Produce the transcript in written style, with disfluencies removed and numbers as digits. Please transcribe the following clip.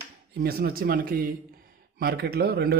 ఈ మిషన్ వచ్చి మనకి మార్కెట్లో రెండు.